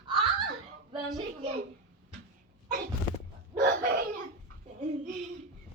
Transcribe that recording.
Ben de Çekil. Böyle.